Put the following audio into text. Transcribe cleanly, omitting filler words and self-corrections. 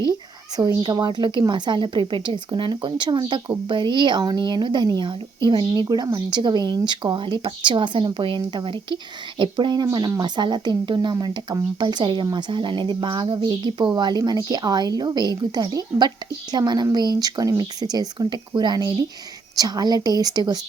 So ఇంకా వాటిలోకి masala prepare చేసుకున్నాను. కొంచెం అంత కొబ్బరి, ఆనియన్, ధనియాలు ఇవన్నీ కూడా మంచిగా వేయించుకోవాలి పచ్చివాసన పోయేంత వరకు. ఎప్పుడైనా మనం మసాలా తింటున్నామంటే కంపల్సరీగా మసాలా అనేది బాగా వేగిపోవాలి. మనకి ఆయిల్లో వేగుతుంది, బట్ ఇట్లా మనం వేయించుకొని మిక్స్ చేసుకుంటే కూర అనేది చాలా టేస్టీగా వస్తుంది.